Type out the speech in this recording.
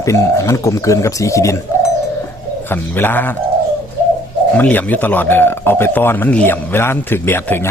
เป็นมันกลมกลืนกับสีขี้ดิน คันเวลา มันเหลี่ยมอยู่ตลอดเลยเอาไปต้อนมันเหลี่ยมเวลามันถึกแดดถึกหยัง